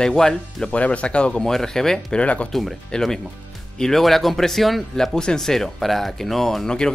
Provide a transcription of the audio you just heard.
Da igual, lo podría haber sacado como RGB, pero es la costumbre, es lo mismo. Y luego la compresión la puse en 0, para que no quiero.